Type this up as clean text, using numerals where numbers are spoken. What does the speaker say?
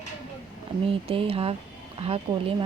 मी इथे हा कोलिम.